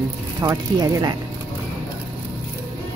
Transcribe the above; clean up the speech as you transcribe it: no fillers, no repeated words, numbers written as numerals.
ทอเทียนี่แหละ